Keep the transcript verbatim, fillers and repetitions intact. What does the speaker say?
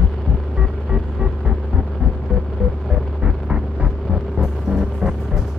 (no speech)